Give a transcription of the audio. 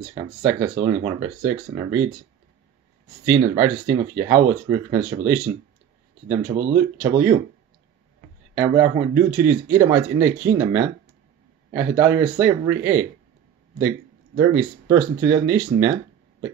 This comes 2 Thessalonians 1 verse 6, and it reads, "Seeing as righteous thing with Yahweh to recompense tribulation, to them trouble you." And what I going to do to these Edomites in the kingdom, man? After 1,000 years of slavery, they're going to be dispersed into the other nation, man. But